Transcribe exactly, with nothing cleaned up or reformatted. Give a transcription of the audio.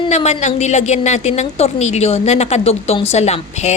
Naman ang nilagyan natin ng tornilyo na nakadugtong sa lamp head.